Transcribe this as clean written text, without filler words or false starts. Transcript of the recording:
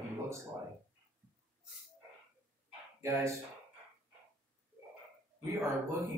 He looks like. Guys, we are looking